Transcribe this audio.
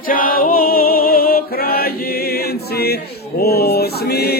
Українці, усміх.